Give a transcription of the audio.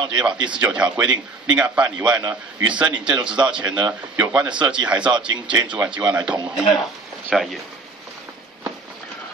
捷运法第19条规定另案办理外呢，于申领建筑执照前呢，有关的设计还是要经捷运主管机关来同意。下一页。